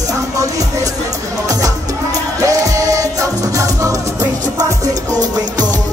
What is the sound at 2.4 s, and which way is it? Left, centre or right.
Music, right.